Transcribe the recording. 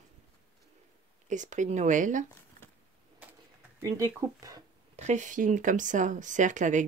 Esprit de Noël. Une découpe très fine comme ça, cercle avec